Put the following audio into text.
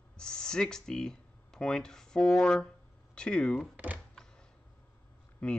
60.42 meters.